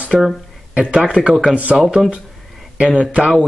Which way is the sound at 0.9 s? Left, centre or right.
Right.